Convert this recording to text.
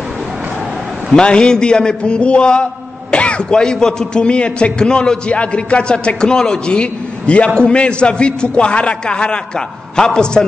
Mahindi yamepungua, kwa hivyo tutumie technology, agriculture technology ya kumeza vitu kwa haraka haraka. Hapo sasa.